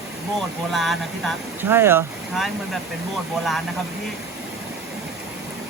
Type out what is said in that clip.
โบสถ์โบราณนะพี่ตั๊ก ใช่เหรอ ใช่เหมือนแบบเป็นโบสถ์โบราณนะครับพี่